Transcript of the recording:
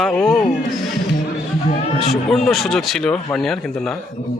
ও সুবর্ণ সুযোগ ছিল বার্নিয়ার, কিন্তু না।